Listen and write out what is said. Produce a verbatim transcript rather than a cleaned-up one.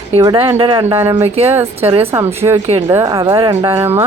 ഇവിടെ എന്റെ രണ്ടാനമ്മയ്ക്ക് ചെറിയ സംശയമൊക്കെ ഉണ്ട്. അതാ രണ്ടാനമ്മ.